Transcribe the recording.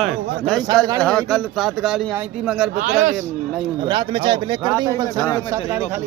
नहीं, कल 7 गाड़ी आई थी मगर वितरण नहीं हुई। रात में चाहे ब्लैक कर दी, कल 7 गाड़ी खाली।